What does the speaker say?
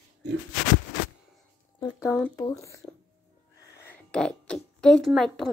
De tandenborstel. Kijk, dit is mijn.